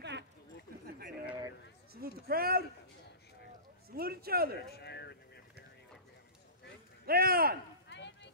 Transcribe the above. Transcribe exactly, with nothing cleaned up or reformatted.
Salute the crowd. Salute each other. Leon!